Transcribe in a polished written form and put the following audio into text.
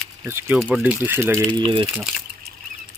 इसके ऊपर DPC लगेगी, ये देखना।